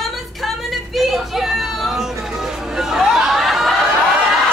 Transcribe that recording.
Mama's coming to feed you.